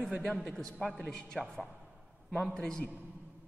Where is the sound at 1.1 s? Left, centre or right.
Centre.